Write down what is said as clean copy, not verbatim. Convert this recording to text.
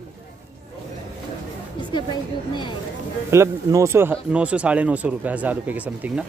इसका प्राइस भी उतना ही आएगा। मतलब 900, 950 रुपये, 1000 रुपये के समथिंग ना।